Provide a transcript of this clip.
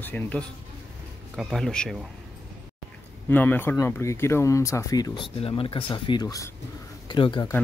200, capaz lo llevo. No, mejor no, porque quiero un Zafirus, de la marca Zafirus. Creo que acá